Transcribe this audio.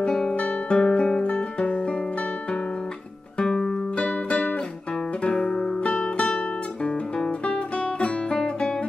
(no speech)